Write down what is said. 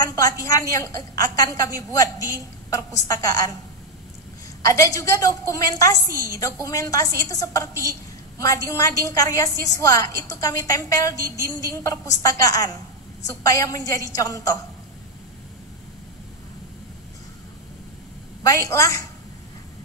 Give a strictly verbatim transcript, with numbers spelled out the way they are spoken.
Pelatihan yang akan kami buat di perpustakaan. Ada juga dokumentasi. Dokumentasi itu seperti mading-mading karya siswa, itu kami tempel di dinding perpustakaan supaya menjadi contoh. Baiklah.